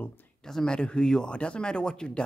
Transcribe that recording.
It doesn't matter who you are. It doesn't matter what you've done.